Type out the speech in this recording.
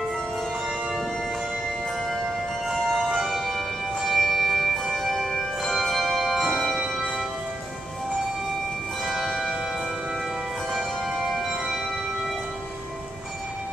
(no speech)